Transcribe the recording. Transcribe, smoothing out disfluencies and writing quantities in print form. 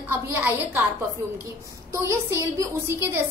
अब ये आई है कार परफ्यूम की, तो ये सेल भी उसी के जैसी।